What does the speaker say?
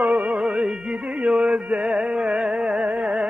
Gidiyor.